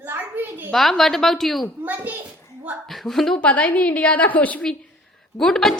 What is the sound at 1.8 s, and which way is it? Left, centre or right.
Speech, right.